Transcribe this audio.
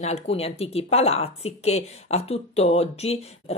Alcuni antichi palazzi che a tutt'oggi